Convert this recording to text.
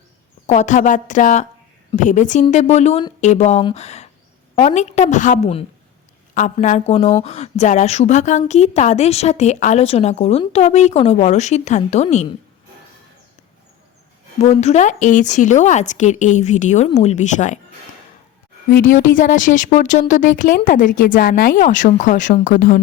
কথাবার্তা ভেবেচিন্তে বলুন এবং অনেকটা ভাবুন। আপনার কোনো যারা শুভাকাঙ্ক্ষী তাদের সাথে আলোচনা করুন, তবেই কোনো বড় সিদ্ধান্ত নিন। বন্ধুরা, এই ছিল আজকের এই ভিডিওর মূল বিষয়। ভিডিওটি যারা শেষ পর্যন্ত দেখলেন তাদেরকে জানাই অসংখ্য অসংখ্য ধন্যবাদ।